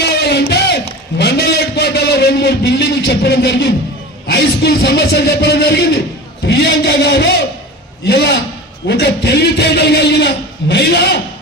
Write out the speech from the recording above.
కావాలంటే మండల హెడ్ క్వార్టర్లో 2-3 బిల్డింగ్లు చెప్పడం జరిగింది, హై స్కూల్ సమస్యలు చెప్పడం జరిగింది. ప్రియాంక గారు ఇలా ఒక తెలివితేటలు కలిగిన మహిళ.